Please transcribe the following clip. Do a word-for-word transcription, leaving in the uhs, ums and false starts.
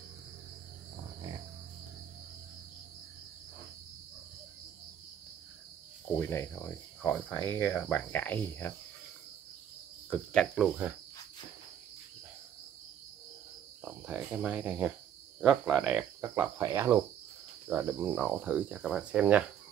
Cùi này thôi khỏi phải bàn cãi gì hết, cực chất luôn ha. Tổng thể cái máy đây ha, rất là đẹp, rất là khỏe luôn. Rồi để mình nổ thử cho các bạn xem nha.